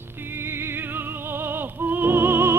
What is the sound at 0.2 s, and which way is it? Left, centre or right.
Music, right.